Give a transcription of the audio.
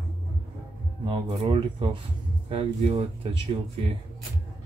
Много роликов, как делать точилки.